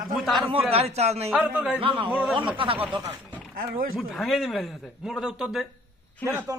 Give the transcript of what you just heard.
মুই তার মোর গাড়ি চার্জ নাই। আরে তোর গাড়ি না, না, অন্য কথা কওয়ার দরকার নেই। মুই ভাঙে দিম গাড়ি নাতে। মোর কথা উত্তর দে। শুনিস?